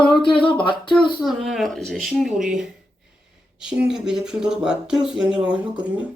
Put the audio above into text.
이렇게 해서 마테우스를 이제 신규 미드필더로 마테우스 영입을 해봤거든요.